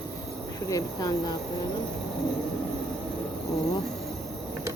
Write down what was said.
Şuraya bir tane daha koyalım. Oh.